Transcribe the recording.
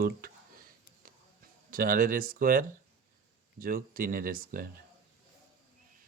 চারের স্কোয়ার যোগ তিনের স্কোয়ার।